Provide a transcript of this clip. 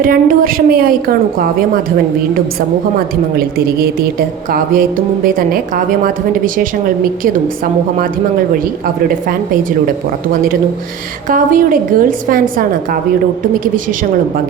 2 വർഷമേ ആയി കാണൂ കാവ്യമാധവൻ വീണ്ടും സമൂഹമാധ്യമങ്ങളിൽ തിരികെ എത്തിയിട്ട്. കാവ്യ എത്തും മുമ്പേ തന്നെ കാവ്യമാധവന്റെ വിശേഷങ്ങൾ മിക്കതും സമൂഹമാധ്യമങ്ങൾ വഴി അവരുടെ ഫാൻ പേജിലൂടെ പുറത്തു വന്നിരുന്നു. കാവ്യയുടെ ഗേൾസ് ഫാൻസാണ് കാവ്യയുടെ ഒട്ടുമിക്ക വിശേഷങ്ങളും.